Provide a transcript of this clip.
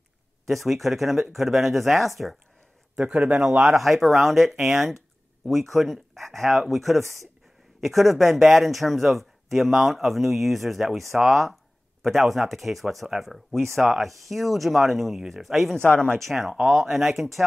This week could have been a disaster. There could have been a lot of hype around it, and it could have been bad in terms of the amount of new users that we saw, but that was not the case whatsoever. We saw a huge amount of new users. I even saw it on my channel, and I can tell.